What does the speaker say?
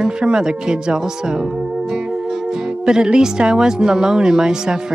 From other kids also. But at least I wasn't alone in my suffering.